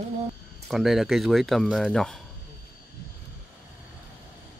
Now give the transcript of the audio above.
Còn đây là cây duối tầm nhỏ.